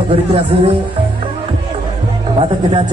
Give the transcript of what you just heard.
Security asini. Patut kita.